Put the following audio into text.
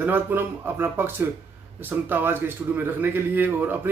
धन्यवाद पूनम, अपना पक्ष समता आवाज के स्टूडियो में रखने के लिए और अपनी।